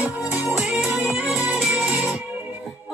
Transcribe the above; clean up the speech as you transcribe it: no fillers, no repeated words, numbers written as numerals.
We are unity.